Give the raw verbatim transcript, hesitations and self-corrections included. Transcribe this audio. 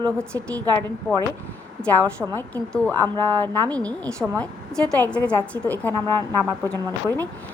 হচ্ছে tea garden পরে যাওয়ার সময়, কিন্তু আমরা নামিনি এই সময়, যেহেতু এক জায়গায় যাচ্ছি তো এখানে আমরা নামার প্রয়োজন মনে করি নাই।